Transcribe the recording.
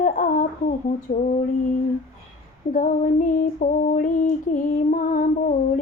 આપું હું ચોળી. ગવની પોળી ઘીમાં બોળી.